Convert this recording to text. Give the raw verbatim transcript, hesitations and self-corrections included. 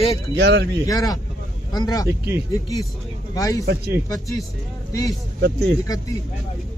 एक ग्यारह रुपये, ग्यारह, पंद्रह, इक्कीस, इक्कीस, बाईस, पच्चीस, पच्चीस, तीस, इकतीस, इकतीस।